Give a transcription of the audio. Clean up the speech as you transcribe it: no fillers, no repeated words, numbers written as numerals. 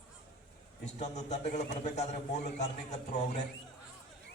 ಇಷ್ಟೊಂದು ತಂಡಗಳು ಬರಬೇಕಾದ್ರೆ ಮೂಲ ಕಾರಣೀಕರ್ತರು ಅವರೇ.